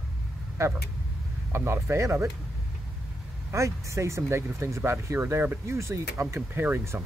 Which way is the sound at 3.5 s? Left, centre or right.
Right.